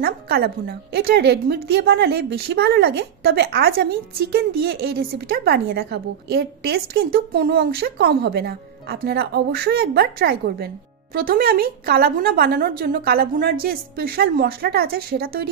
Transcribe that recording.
নাম কালাভুনা। এটা red meat দিয়ে বানালে বেশি ভালো লাগে, তবে আজ আমি চিকেন দিয়ে এই রেসিপিটা বানিয়ে দেখাবো। এর টেস্ট কিন্তু কোনো অংশে কম হবে না, আপনারা অবশ্যই একবার ট্রাই করবেন। প্রথমে আমি কালাভুনা বানানোর জন্য কালাভুনার যে স্পেশাল মশলাটা আছে সেটা তৈরি।